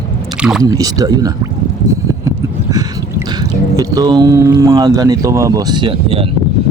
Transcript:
Isda yun ah. Itong mga ganito mga boss, yan.